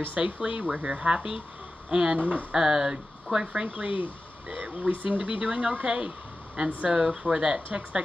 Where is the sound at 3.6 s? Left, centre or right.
Right.